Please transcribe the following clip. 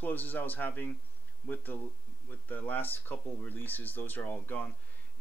Closes I was having with the last couple releases, those are all gone.